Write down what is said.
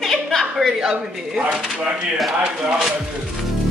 I already opened it. I get it. I like this.